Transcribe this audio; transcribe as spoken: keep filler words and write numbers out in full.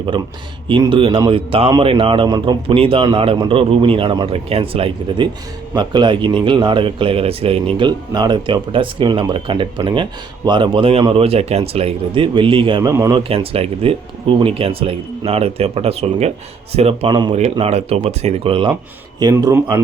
வரும். இன்று நமது தாமரை நாடகமன்றம், புனிதா நாடகமன்றம், ரூபினி நாடகமன்றம் கேன்சல் ஆகிறது. மக்களாகி நீங்கள், நாடக கலைஞர் ரசிகராகி நீங்கள் நாடகம் தேவைப்பட்டால் ஸ்க்ரீன் நம்பரை கான்டாக்ட் பண்ணுங்கள். வார புதன்கிழமை ரோஜா கேன்சல் ஆகிறது, வெள்ளிக்கிழமை மனோ கேன்சல் ஆகிறது, ரூபினி கேன்சல் ஆகிறது. நாடகம் தேவைப்பட்டால் சொல்லுங்கள். சிறப்பான முறையில் நாடகத்தை உற்பத்தி செய்து கொள்ளலாம். என்றும்.